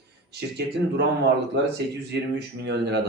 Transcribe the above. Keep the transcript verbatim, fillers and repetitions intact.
Şirketin duran varlıkları sekiz yüz yirmi üç milyon liradan.